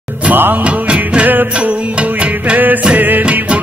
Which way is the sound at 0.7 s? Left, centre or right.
Right.